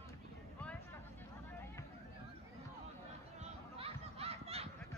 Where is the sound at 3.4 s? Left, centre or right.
Centre.